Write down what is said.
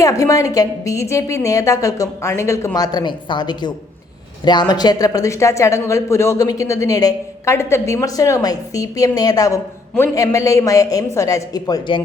അഭിമാനിക്കാൻ BJP നേതാക്കൾക്കും അണികൾക്കും മാത്രമേ സാധിക്കൂ. രാമക്ഷേത്ര പ്രതിഷ്ഠാ ചടങ്ങുകൾ പുരോഗമിക്കുന്നതിനിടെ കടുത്ത വിമർശനവുമായി CPM നേതാവും മുൻ MLA-യുമായ M Swaraj ഇപ്പോൾ.